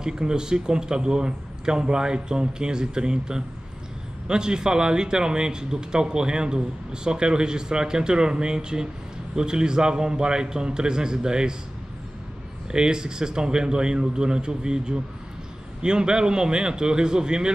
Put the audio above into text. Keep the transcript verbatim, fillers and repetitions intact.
Aqui com o meu computador, que é um Bryton quinhentos e trinta. Antes de falar literalmente do que está ocorrendo, eu só quero registrar que anteriormente eu utilizava um Bryton trezentos e dez. É esse que vocês estão vendo aí no, durante o vídeo. E em um belo momento eu resolvi melhorar.